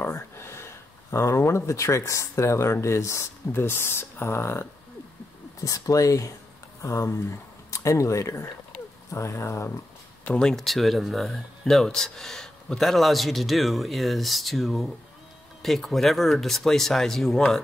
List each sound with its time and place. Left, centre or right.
0.0 s speech: left
3.5 s speech: left
5.6 s speech: left
10.2 s speech: centre